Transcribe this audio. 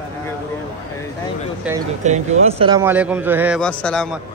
Thank you, thank you, thank you. अस्सलाम वालेकुम ज़ुहैब, अस्सलाम।